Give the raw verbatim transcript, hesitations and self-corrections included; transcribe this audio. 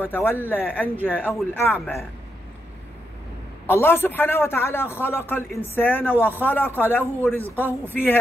وتولى أن جاءه الأعمى. الله سبحانه وتعالى خلق الإنسان وخلق له رزقه في.